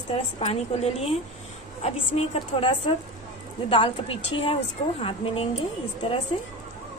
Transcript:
इस तरह से पानी को ले लिए हैं। अब इसमें का थोड़ा सा जो दाल का पीठी है उसको हाथ में लेंगे इस तरह से।